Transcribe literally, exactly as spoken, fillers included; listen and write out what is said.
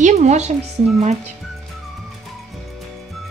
И можем снимать.